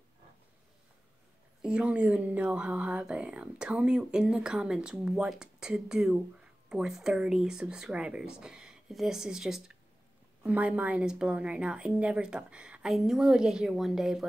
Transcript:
You don't even know how happy I am. Tell me in the comments what to do for 30 subscribers. This is just, my mind is blown right now. I never thought, I knew I would get here one day, but.